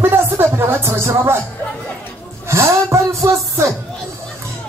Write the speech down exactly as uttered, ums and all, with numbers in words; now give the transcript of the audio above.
Meda se bebree wakyerɛkyerɛ baba. Mpanimfoɔ sɛ.